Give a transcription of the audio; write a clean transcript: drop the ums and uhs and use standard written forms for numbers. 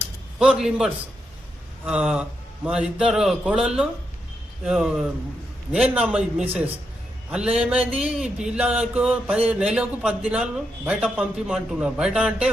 4 లింబర్స్, మా ఇద్దరు కోడళ్ళు, నేను నా మిస్సెస్. అలా ఏమైంది, పిల్లలకు 10 నెలలకు 10 దినాలు బయట పంపిమంటున్నారు. బయట అంటే.